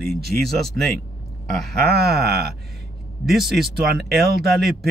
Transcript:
In Jesus' name. Aha. This is to an elderly.